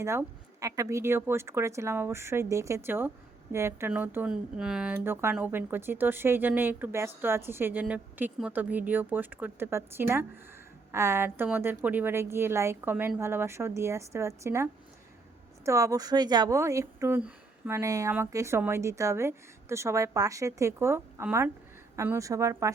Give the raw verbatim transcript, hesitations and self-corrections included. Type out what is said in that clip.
দাও। একটা video post করেছিলাম, অবশ্যই দেখেছো যে একটা নতুন দোকান ওপেন করছি। তো সেই জন্য একটু ব্যস্ত আছি, সেই জন্য ঠিক মতো ভিডিও পোস্ট করতে পারছি না। আর তোমাদের পরিবারে গিয়ে লাইক কমেন্ট ভালোবাসাও দিয়ে আসতে পারছি না। তো অবশ্যই যাব, একটু মানে আমাকে সময় দিতে হবে। তো সবাই পাশে থেকো আমার, আমিও সবার পাশে।